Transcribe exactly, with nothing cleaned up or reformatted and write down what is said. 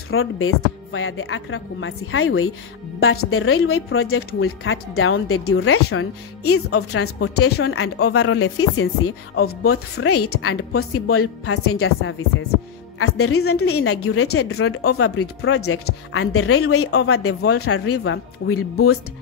Road-based via the Accra-Kumasi Highway, but the railway project will cut down the duration, ease of transportation and overall efficiency of both freight and possible passenger services. As the recently inaugurated road overbridge project and the railway over the Volta River will boost